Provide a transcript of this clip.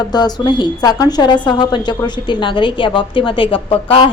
उपलब्ध असूनही चाकण शहरासह पंचक्रोशीतील नागरिक या बाबतीमध्ये गप्प का?